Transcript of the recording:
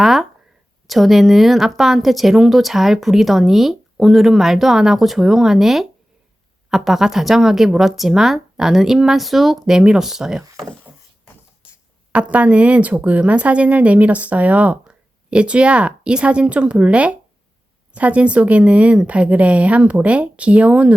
전에는 아빠한테 재롱도 잘 부리더니 오늘은 말도 안 하고 조용하네. 아빠가 다정하게 물었지만 나는 입만 쑥 내밀었어요. 아빠는 조그만 사진을 내밀었어요. 예주야, 이 사진 좀 볼래? 사진 속에는 발그레한 볼에 귀여운